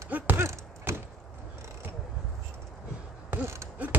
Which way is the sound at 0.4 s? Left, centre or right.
Right.